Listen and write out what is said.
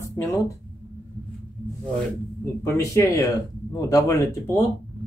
Минут. Помещение, ну, довольно тепло.